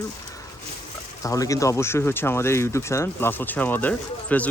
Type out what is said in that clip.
তাহলে কিন্তু অবশ্যই হচ্ছে আমাদের YouTube channel plus হচ্ছে আমাদের ফেসবুক।